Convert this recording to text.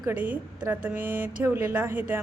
कढई. तर आता मी ठेवलेलं आहे त्या.